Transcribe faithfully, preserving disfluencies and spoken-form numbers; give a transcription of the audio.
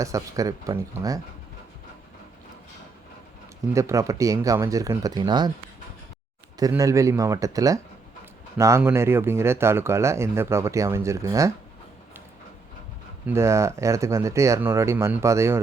Subscribe பண்ணிக்கோங்க. இந்த property எங்கே அமைஞ்சிருக்குன்னு பார்த்தீங்கன்னா, திருநெல்வேலி மாவட்டத்தில் நாங்குநேரி அப்படிங்கிற தாலுக்காவில் இந்த ப்ராப்பர்ட்டி அமைஞ்சிருக்குங்க. இந்த இடத்துக்கு வந்துட்டு இரநூறு அடி மண் பாதையும்.